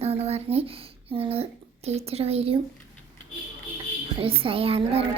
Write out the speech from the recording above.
എന്ന് പറഞ്ഞ് ഞങ്ങൾ ടീച്ചർ വരും. ഒരു സയാൻ പറഞ്ഞിട്ട്.